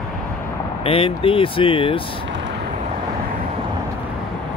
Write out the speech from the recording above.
And this is